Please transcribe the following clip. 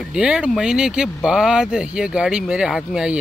1.5 महीने के बाद ये गाड़ी मेरे हाथ में आई है।